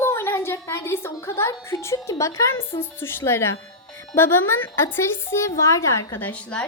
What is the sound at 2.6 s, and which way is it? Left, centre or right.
A woman's voice, left.